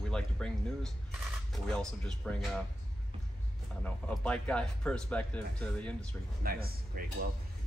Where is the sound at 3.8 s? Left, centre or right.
Centre.